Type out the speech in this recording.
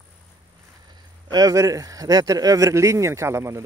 Det heter över linjen kallar man det.